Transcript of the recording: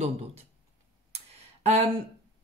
Und, und.